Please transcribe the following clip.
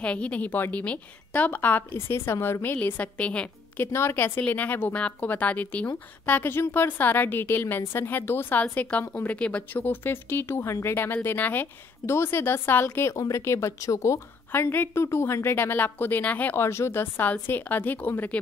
है ही नहीं बॉडी में, तब आप इसे समर में ले सकते हैं। कितना और कैसे लेना है वो मैं आपको बता देती हूँ। पैकेजिंग पर सारा डिटेल मेंशन है। 2 साल से कम उम्र के बच्चों को 50 to 100 ml देना है। 2 से 10 साल के उम्र के बच्चों को 100 to 200 ml आपको देना है और जो 10 साल से अधिक उम्र के